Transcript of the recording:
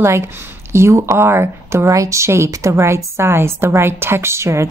Like you are the right shape, the right size, the right texture.